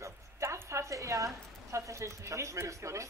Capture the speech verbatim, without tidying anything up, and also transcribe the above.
Das hatte er tatsächlich richtig gewusst.